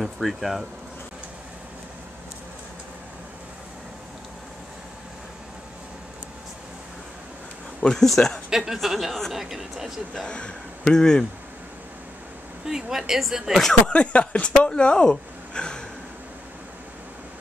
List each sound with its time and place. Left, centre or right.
0.0 s speech: centre
7.8 s speech: centre
8.5 s speech: centre
10.1 s speech: centre
12.6 s speech: centre
13.8 s speech: left